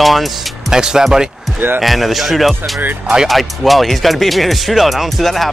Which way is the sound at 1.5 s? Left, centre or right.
Right.